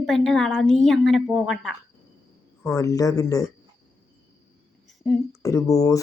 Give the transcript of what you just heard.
ഇപ്പൊ എന്റെതാടാ, നീ അങ്ങനെ പോകണ്ട. അല്ല പിന്നെ. ഒരു ബോസ്.